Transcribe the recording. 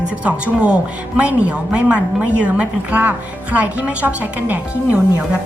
10-12 ชั่วโมง ไม่เหนียว ไม่มัน ไม่เยิ้มไม่เป็นคราบ ใครที่ไม่ชอบใช้กันแดดที่เหนียวเหนียวๆแบบ